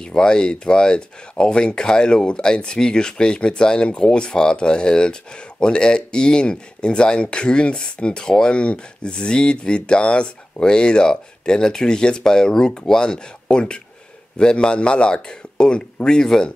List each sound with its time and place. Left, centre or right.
0.0 s speech: centre